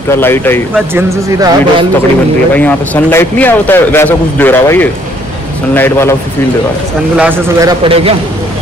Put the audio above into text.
का लाइट है, जिम से सीधा तगड़ी बनती है भाई। यहाँ पे सनलाइट नहीं होता है वैसा कुछ दे रहा है भाई, ये सनलाइट वाला फील दे रहा है। सनग्लासेस वगैरह पड़े क्या?